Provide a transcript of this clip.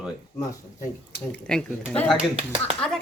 ভাই। Master, thank you, thank you. Thank you. থাকেন। আর।